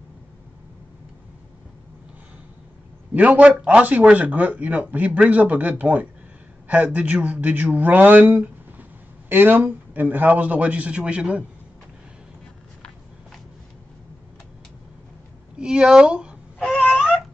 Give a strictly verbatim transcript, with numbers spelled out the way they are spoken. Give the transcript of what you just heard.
You know what? Aussie wears a good, you know, he brings up a good point. Had, did you did you run in them, and how was the wedgie situation then? Yo.